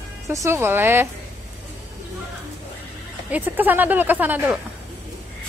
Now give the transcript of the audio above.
Susu boleh. Itu ke sana dulu, ke sana dulu.